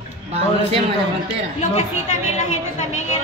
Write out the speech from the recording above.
Va, anunciemos en la frontera. Lo que sí también la gente también.